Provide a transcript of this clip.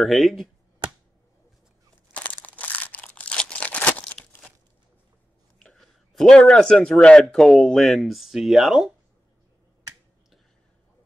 Hague. Fluorescence Red, Cole Lind, Seattle.